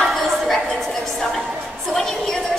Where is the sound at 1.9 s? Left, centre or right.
Centre.